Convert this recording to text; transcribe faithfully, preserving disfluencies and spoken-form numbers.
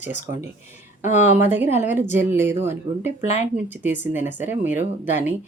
చేసుకోండి. మా దగ్గర aloe vera gel లేదు అనుకుంటే ప్లాంట్ నుంచి తీసిందైనా సరే మీరు దాన్ని.